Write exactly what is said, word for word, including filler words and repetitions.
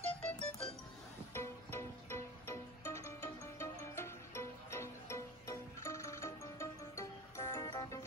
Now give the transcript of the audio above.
(no speech)